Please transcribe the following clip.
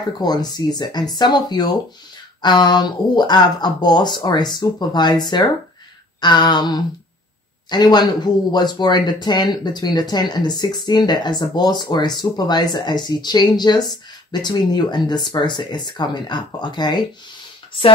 Capricorn season. And some of you who have a boss or a supervisor, anyone who was born the 10, between the 10 and the 16, that as a boss or a supervisor, I see changes between you and this person is coming up, okay? So